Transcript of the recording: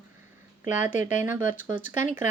Cloth ఎటైనా పరుచుకోవచ్చు, కానీ.